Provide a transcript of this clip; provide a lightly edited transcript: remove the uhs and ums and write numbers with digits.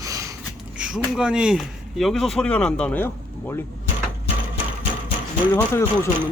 주름간이 여기서 소리가 난다네요. 멀리 멀리 화성에서 오셨는데.